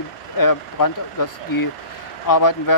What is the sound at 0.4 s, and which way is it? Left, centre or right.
Speech, left.